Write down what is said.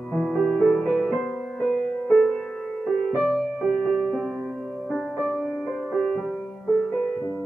(no speech)